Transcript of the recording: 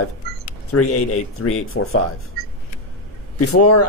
388-3845. Before